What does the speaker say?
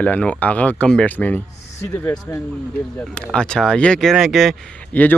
نو هغه کم بیټسمین؟ سیدھے بیٹسمین ډیر زیات۔ اچھا، یہ کہہ رہے ہیں کہ یہ جو۔